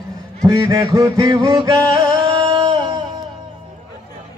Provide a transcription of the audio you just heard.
ତୁଇ ଦେଖୁଥିବୁ ଗା।